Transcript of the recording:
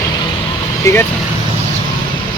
ঠিক আছে।